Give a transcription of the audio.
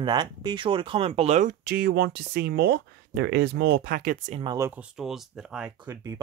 That, be sure to comment below, do you want to see more? There is more packets in my local stores that I could be